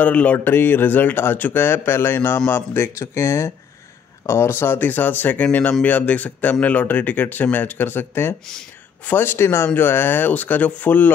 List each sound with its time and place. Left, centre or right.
0.0 s speech: left
0.4 s speech: left
3.0 s speech: left